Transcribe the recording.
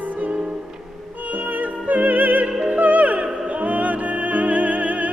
I think I've got it.